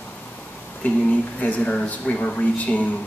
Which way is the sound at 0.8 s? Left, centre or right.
Left.